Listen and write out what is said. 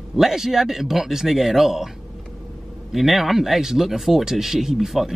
Last year I didn't bump this nigga at all. And now I'm actually looking forward to the shit he be fucking.